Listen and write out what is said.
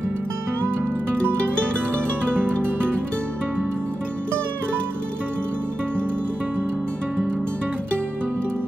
(no speech)